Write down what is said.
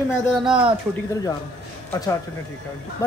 मैं ज़रा ना छोटी की तरफ जा रहा हूँ। अच्छा, ठीक है।